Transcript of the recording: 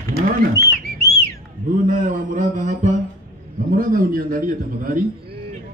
Unaona? Huyu naye wa Muratha hapa. Wa Muratha uniangalie tafadhali.